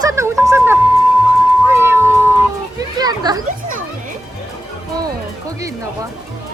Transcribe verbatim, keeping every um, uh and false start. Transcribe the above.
싼다, 오줌 싼다. 아유, 삐삐한다. 여기서 나오네. 어, 거기 있나 봐.